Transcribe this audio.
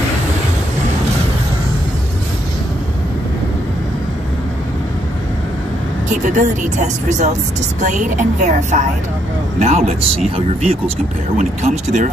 Capability test results displayed and verified. Now let's see how your vehicles compare when it comes to their